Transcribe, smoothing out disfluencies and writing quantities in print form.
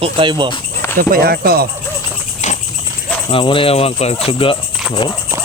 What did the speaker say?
Kay ba? Ito pa ako. Ah, muna yung mga suga. No?